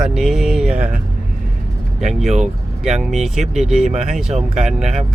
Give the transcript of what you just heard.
ตอนนี้ ยังอยู่ยังมีคลิปดีๆ มาให้ชมกันนะครับ